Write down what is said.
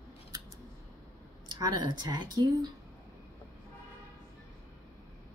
How to attack you?